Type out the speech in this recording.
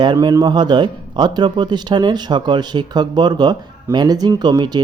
Chairman মহোদয়, অত্র প্রতিষ্ঠানের সকল শিক্ষকবর্গ, ম্যানেজিং কমিটির।